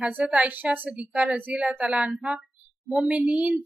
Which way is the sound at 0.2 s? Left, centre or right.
Right.